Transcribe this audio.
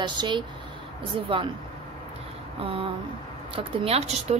Sachet The One. Как-то мягче, что ли.